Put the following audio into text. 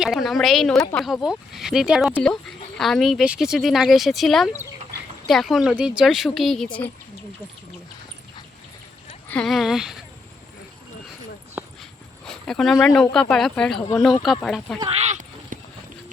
এখন আমরা এই নৌকা পার হবো। নদীতে আরো ছিল, আমি বেশ কিছুদিন আগে এসেছিলাম, তো এখন নদীর জল শুকিয়ে গেছে। হ্যাঁ, এখন আমরা নৌকা পারাপার হব, নৌকা পারাপার।